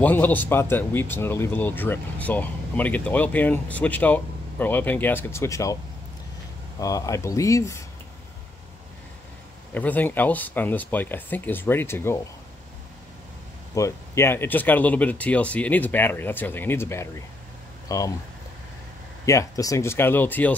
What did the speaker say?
One little spot that weeps and it'll leave a little drip. So I'm gonna get the oil pan switched out, or oil pan gasket switched out. I believe everything else on this bike, I think, is ready to go. But yeah, it just got a little bit of TLC. It needs a battery. That's the other thing. It needs a battery. Yeah, this thing just got a little TLC.